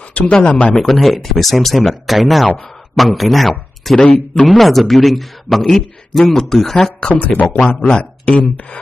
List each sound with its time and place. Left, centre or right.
0.1 s speech: centre
0.7 s speech: centre
3.9 s speech: centre
4.5 s speech: centre
7.2 s a man's voice: left
7.7 s speech: centre
8.0 s speech: left